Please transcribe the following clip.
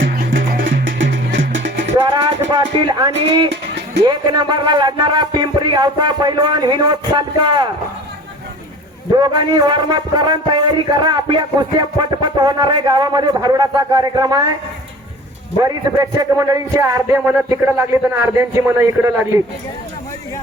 स्वराज पाटील आणि एक नंबरला लढणारा पिंपरी गावचा पैलवान विनोद सालकर. दोघांनी वॉर्मअप करा, तयारी करा. आपल्या कुस्त्या पटपट होणार आहे. गावामध्ये भारुडाचा कार्यक्रम आहे. बरीच प्रेक्षक मंडळींची अर्धे मन तिकडे लागली तर अर्ध्यांची मन इकडे लागली.